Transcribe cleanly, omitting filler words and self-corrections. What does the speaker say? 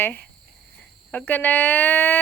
Huwag ka na.